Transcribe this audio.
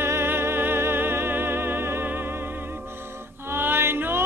I know.